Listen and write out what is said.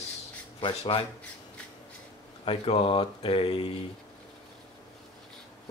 Flashlight. I got a